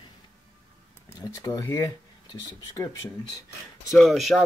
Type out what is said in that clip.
Let's go here to subscriptions. So shout